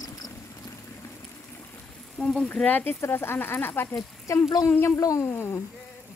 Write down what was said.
Mumpung gratis terus anak-anak pada cemplung-nyemplung.